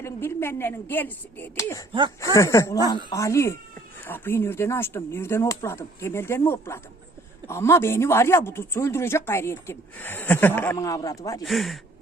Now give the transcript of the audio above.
Bilmem nenin delisi dedi. Ulan Ali, kapıyı nereden açtım, nereden hopladım, temelden mi hopladım? Ama beni var ya bu tutsa öldürecek gayri ettim. Ağamın avradı var ya.